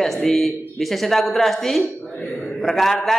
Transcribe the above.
अस्ति। विशेषता कुत्र अस्ति? प्रकारता।